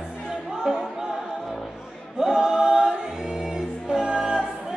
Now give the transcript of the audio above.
Χωρίς.